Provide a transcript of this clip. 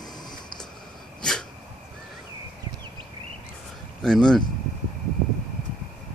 Hey Moon.